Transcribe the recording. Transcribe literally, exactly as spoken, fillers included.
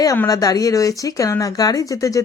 আমরা দাঁড়িয়ে রয়েছি, কেননা গাড়ি যেতে যেতে।